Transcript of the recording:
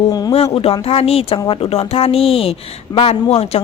ง เมืองอุดรธานี จังหวัดอุดรธานี บ้านม่วงจัง